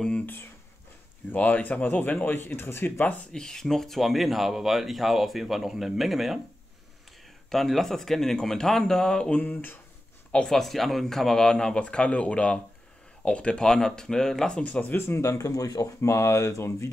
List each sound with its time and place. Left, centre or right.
1.3 s speech: left
3.3 s speech: centre
7.4 s speech: centre
9.4 s speech: left
10.3 s speech: centre
14.6 s speech: left